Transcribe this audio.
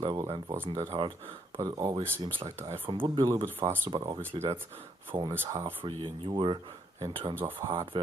Level and wasn't that hard, but it always seems like the iPhone would be a little bit faster, but obviously that phone is half a year newer in terms of hardware.